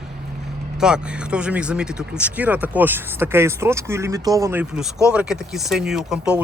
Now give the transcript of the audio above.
Так, хто вже міг замітити, тут шкіра також з такою строчкою лімітованою, плюс коврики такі синьою окантовочкою.